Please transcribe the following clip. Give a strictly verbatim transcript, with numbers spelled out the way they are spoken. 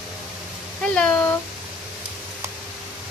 Hello.